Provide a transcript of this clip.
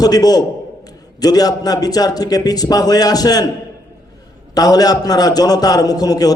দিব, যদি আপনার বিচার থেকে পিছপা হয়ে আসেন তাহলে আপনারা জনতার মুখোমুখি।